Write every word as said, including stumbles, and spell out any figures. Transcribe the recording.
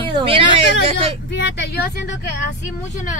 Mira, no, pero yo, yo estoy... fíjate, yo siento que así mucho.